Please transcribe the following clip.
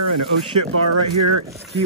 And oh shit bar right here. Key